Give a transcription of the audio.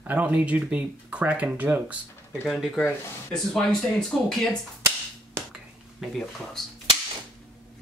I don't need you to be cracking jokes. You're gonna do great. This is why you stay in school, kids. Okay, maybe up close.